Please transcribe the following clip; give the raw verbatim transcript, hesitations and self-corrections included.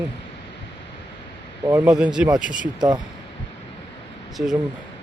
얼마든지 맞출 수 있다. 이제 좀.